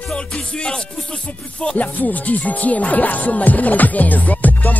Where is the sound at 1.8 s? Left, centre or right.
Left.